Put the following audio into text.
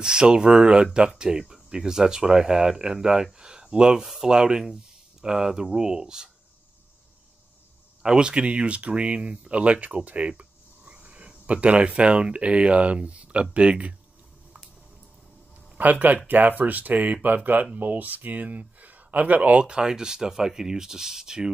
Silver duct tape, because that's what I had, and I love flouting the rules. I was going to use green electrical tape, but then I found a big... I've got gaffer's tape, I've got moleskin, I've got all kinds of stuff I could use to